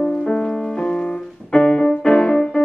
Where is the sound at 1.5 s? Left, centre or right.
Centre.